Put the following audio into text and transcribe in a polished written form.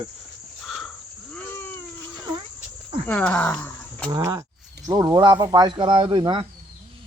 પેલો રોડ આપણે પાસ કરાયો તો એના.